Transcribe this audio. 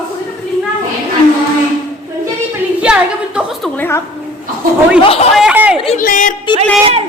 คนนี้ก็เป็นลิงหน้าหวานส่วนเหี้ยนี่เป็นลิงเหี้ยอะไรก็เป็นตัวโคตรสูงเลยครับ โอ้ย ติดเลนติดเลน